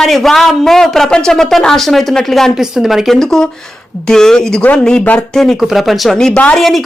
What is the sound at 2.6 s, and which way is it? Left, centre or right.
Speech, centre.